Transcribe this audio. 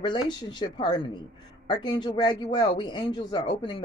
Relationship harmony. Archangel Raguel, we angels are opening